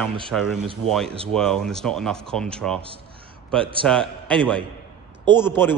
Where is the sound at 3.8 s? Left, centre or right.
Centre.